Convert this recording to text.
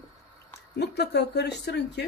Mutlaka karıştırın ki